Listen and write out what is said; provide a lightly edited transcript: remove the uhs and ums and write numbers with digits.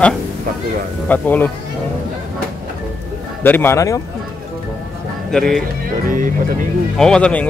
Hah? 40. 40. Dari mana nih, Om? Dari Pasar Minggu. Oh, Pasar Minggu.